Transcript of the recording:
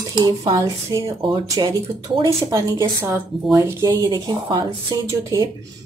थे फालसे और चेरी को थोड़े से पानी के साथ बॉईल किया। ये देखिए फालसे जो थे